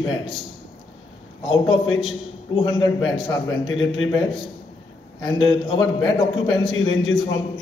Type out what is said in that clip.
Beds, out of which 200 beds are ventilatory beds, and our bed occupancy ranges from